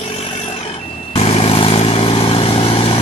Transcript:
(no speech)